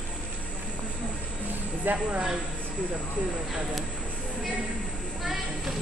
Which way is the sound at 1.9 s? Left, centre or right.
Right.